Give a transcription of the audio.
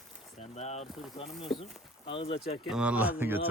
Sen daha Arthur'u tanımıyorsun. Ağız açarken ağzından Vallahi götür.